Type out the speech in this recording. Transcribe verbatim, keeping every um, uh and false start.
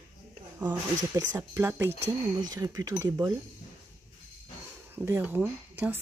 Alors, ils appellent ça plat pailleté, mais moi je dirais plutôt des bols. Verre rond, quinze.